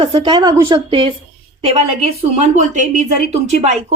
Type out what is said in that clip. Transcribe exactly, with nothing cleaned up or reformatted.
कसं काय वागू शकतेस? तेव्हा लगेच सुमन बोलते, मी जरी तुमची बायको.